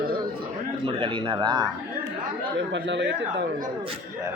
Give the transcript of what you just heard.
13 అడిగినారా? మేము 14 అయితే ఇద్దాం. సరే.